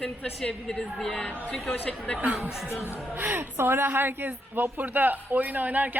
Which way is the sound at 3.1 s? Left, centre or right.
Right.